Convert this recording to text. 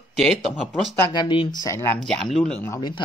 Chế tổng hợp prostaglandin sẽ làm giảm lưu lượng máu đến thận.